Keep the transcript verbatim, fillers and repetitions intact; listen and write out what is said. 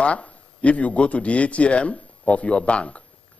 If you go to the A T M of your bank.